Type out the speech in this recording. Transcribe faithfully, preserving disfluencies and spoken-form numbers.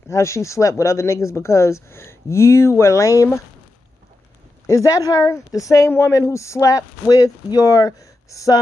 How she slept with other niggas because you were lame? Is that her? The same woman who slept with your son?